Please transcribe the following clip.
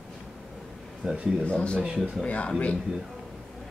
Yeah, I see a lot of rashes red. Even here.